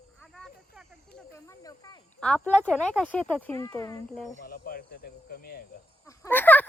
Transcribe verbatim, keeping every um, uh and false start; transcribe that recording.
आपलाच आहे नाही का, शेतात हिंडतोय म्हटलं. मला पाळते ते कमी आहे का?